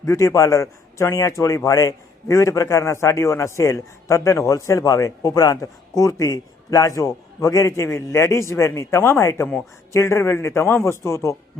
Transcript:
Beauty parlour, chaniya choli ભાડે, વિવિધ પ્રકારના સાડીઓના સેલ તદ્દન હોલસેલ ભાવે. ઉપરાંત કુર્તી, પ્લાઝો વગેરે જેવી લેડીઝ વેરની તમામ આઇટમો, ચિલ્ડ્રન વેરની તમામ વસ્તુઓ તો.